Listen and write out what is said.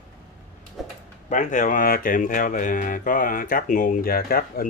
Bán theo kèm theo là có cáp nguồn và cáp in.